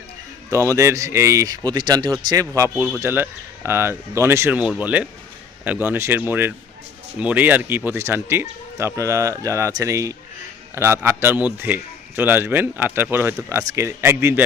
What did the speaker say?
তো আমাদের এই প্রতিষ্ঠানটি হচ্ছে ভুয়াপুর উপজেলার গণেশের মোড় বলে, গণেশের মোড়েই আর কি প্রতিষ্ঠানটি। তো আপনারা যারা আছেন এই রাত 8টার মধ্যে চলে আসবেন। 8টার পরে হয়তো আজকের একদিন।